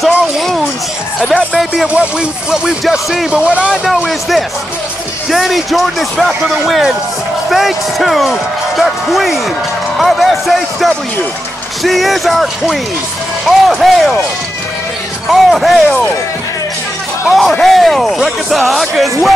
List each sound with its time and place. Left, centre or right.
1.2 s speech: centre
3.3 s speech: centre
15.2 s speech: centre
17.3 s speech: centre